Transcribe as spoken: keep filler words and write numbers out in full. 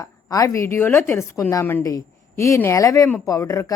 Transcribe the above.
ఆ వీడియోలో తెలుసుకుందామండి. ఈ నేలవేము పౌడర్.